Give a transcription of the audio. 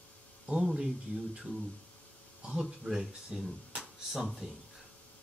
Only due to outbreaks in something.